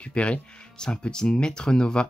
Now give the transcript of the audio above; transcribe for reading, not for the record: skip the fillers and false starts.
Récupérer. C'est un petit Maître Nova.